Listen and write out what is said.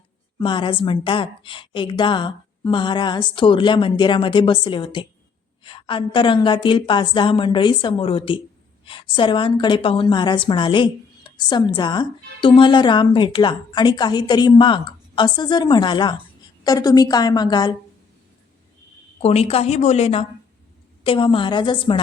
महाराज म्हणतात, एकदा महाराज थोरल्या मंदिरामध्ये बसले होते. अंतरंगातील 5-10 मंडळी समोर होती. सर्वांकडे पाहून महाराज म्हणाले, समजा तुम्हाला राम भेटला आणि काहीतरी माग असं जर म्हणाला तर तुम्ही काय मागाल? कोणी काही बोलेना. तेव्हा महाराजच म्हणाले.